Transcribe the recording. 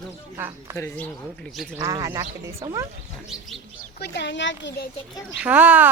હા. ખરીદીને રોટલી કૂતરા. હા, નાખી દઈશ હો માં. કૂતરા નાખી દે છે કેમ? હા.